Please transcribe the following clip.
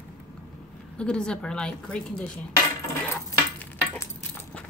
Look at the zipper, like great condition.